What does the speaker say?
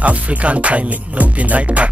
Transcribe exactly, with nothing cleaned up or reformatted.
African timing, no be night.